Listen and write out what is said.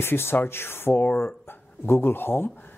If you search for Google Home,